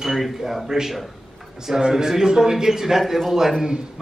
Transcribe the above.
Atmospheric pressure. So you'll probably get to that level and.